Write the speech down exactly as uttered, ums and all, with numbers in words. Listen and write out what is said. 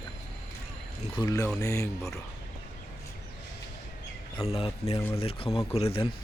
ঘুরলে অনেক বড়। আল্লাহ আপনি আমাদের ক্ষমা করে দেন।